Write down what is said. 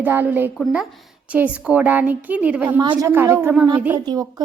భేదాలు లేకుండా చేసుకోవడానికి నిర్వహించిన కార్యక్రమం ఇది. ప్రతి ఒక్కరు.